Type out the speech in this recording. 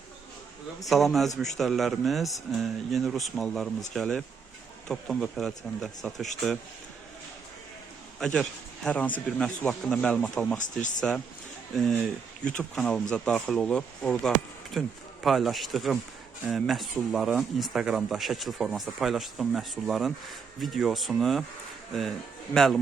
Salam əziz müştərilərimiz, yeni rus mallarımız gəlib. Topdan və pərakəndə satışdır. Əgər hər hansı bir məhsul haqqında məlumat almaq istəyirsinizsə, YouTube kanalımıza daxil olub, orada bütün paylaşdığım məhsulların Instagramda şəkil formasında paylaşdığım məhsulların videosunu məlumat.